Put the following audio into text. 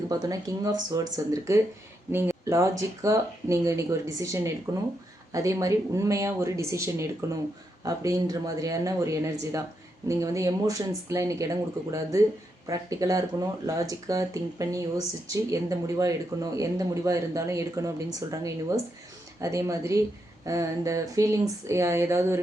பார்த்தோன்னா king of swords வந்திருக்கு. நீங்கள் லாஜிக்காக நீங்கள் இன்றைக்கி ஒரு டிசிஷன் எடுக்கணும். அதே மாதிரி உண்மையாக ஒரு டிசிஷன் எடுக்கணும் அப்படின்ற மாதிரியான ஒரு எனர்ஜி தான். நீங்கள் வந்து எமோஷன்ஸ்க்கெலாம் இன்றைக்கி இடம் கொடுக்கக்கூடாது. ப்ராக்டிக்கலாக இருக்கணும். லாஜிக்காக திங்க் பண்ணி யோசித்து எந்த முடிவாக எடுக்கணும், எந்த முடிவாக இருந்தாலும் எடுக்கணும் அப்படின்னு சொல்கிறாங்க யூனிவர்ஸ். அதே மாதிரி இந்த ஃபீலிங்ஸ் ஏதாவது ஒரு